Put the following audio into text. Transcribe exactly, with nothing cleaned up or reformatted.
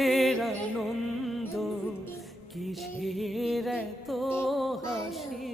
আনন্দ, কিসের এত হাসি?